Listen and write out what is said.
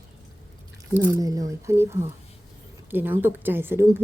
โรยโรยโรยเท่านี้พอ เดี๋ยวน้องตกใจสะดุ้ง